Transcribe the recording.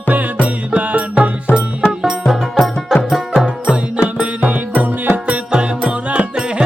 দিবানিশি। ওই নামেরই গুণেতে পায় মোরা দেহে।